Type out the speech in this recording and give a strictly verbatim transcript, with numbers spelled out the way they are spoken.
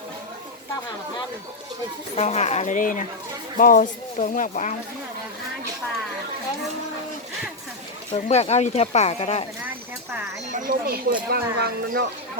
เก้าหาพัน เราหาอะไรได้นะบอเปลือกเมือกบ่เอา เปลือกเมือกเอาอยู่แถวป่าก็ได้ อยู่แถวป่าอันนี้ ลงเปิดวางวางเนาะ.